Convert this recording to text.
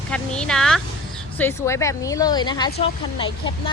คันนี้นะ สวยๆ แบบนี้เลยนะคะ ชอบคันไหนแคปหน้า